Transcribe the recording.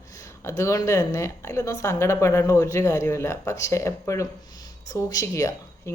അതുകൊണ്ട് തന്നെ അതിലൊന്നും സങ്കടപ്പെടേണ്ട ഒരു കാര്യമില്ല. പക്ഷേ എപ്പോഴും സൂക്ഷിക്കുക.